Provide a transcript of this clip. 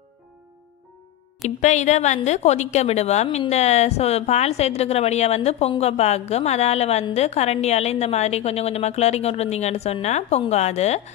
இப்போ இதை வந்து கொதிக்க விடுவோம். இந்த பால் சேர்த்துருக்கிறபடியாக வந்து பொங்க பார்க்கும். அதால் வந்து கரண்டியால் இந்த மாதிரி கொஞ்சம் கொஞ்சமாக கிளறி கொண்டு இருந்தீங்கன்னு சொன்னால் பொங்காது.